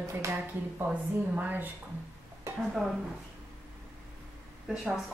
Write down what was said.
Vou pegar aquele pozinho mágico. Adoro. Deixar as